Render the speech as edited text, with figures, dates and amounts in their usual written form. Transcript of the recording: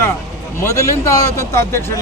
ಮೊದಲಿಂದ ಆದಂಥ ಅಧ್ಯಕ್ಷರು.